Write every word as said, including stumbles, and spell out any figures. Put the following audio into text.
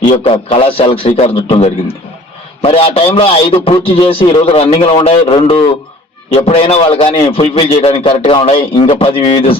ఈ యొక్క కళాశాలకు శ్రీకారం చుట్టడం జరిగింది. మరి ఆ టైంలో ఐదు పూర్తి చేసి ఈ రోజు రన్నింగ్లో ఉన్నాయి. రెండు ఎప్పుడైనా వాళ్ళు కానీ ఫుల్ఫిల్ చేయడానికి కరెక్ట్గా ఉన్నాయి. ఇంకా పది వివిధ.